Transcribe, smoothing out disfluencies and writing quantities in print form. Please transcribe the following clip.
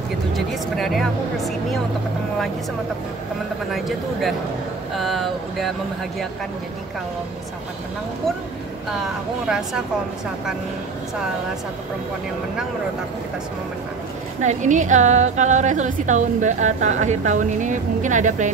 Gitu. Jadi sebenarnya aku kesini untuk ketemu lagi sama teman-teman aja tuh udah membahagiakan. Jadi kalau misalkan menang pun, aku ngerasa kalau misalkan salah satu perempuan yang menang, menurut aku kita semua menang. Nah ini kalau resolusi akhir tahun ini mungkin ada.